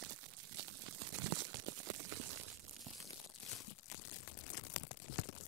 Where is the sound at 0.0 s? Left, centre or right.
Right.